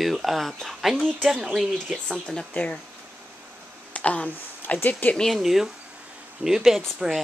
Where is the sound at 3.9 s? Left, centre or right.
Left.